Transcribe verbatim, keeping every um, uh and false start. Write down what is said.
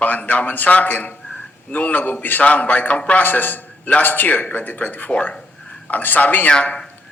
Pangandaman sa akin nung nag-umpisa ang BICAM process last year, twenty twenty-four. Ang sabi niya,